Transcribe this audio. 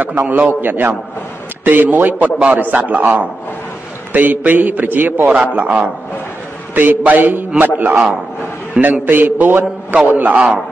ក្នុងលោកញាតិញោម។ ទី1 ពុទ្ធបរិស័ទល្អ ទី2 ប្រជាពលរដ្ឋល្អ ទី3 មិត្តល្អ និងទី4 កូនល្អ។